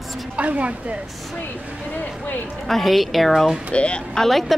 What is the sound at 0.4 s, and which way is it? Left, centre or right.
Speech, right.